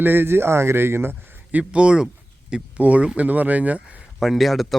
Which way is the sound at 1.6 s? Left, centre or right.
Right.